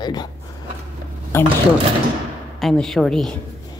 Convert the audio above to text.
I'm short. I'm a shorty.